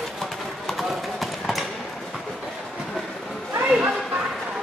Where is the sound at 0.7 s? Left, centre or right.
Centre.